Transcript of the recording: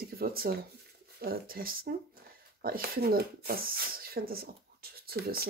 Die Gewürze testen, weil ich finde das auch gut zu wissen.